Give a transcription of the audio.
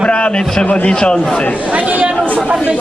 Wybrany przewodniczący. Panie Januszu, pan.